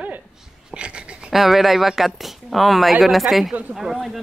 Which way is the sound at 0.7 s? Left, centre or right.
Right.